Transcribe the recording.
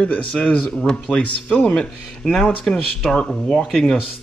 That says replace filament. And now it's going to start walking us